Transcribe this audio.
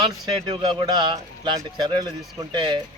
డెమాన్స్ట్రేటివ్గా కూడా ఇట్లాంటి చర్యలు తీసుకుంటే.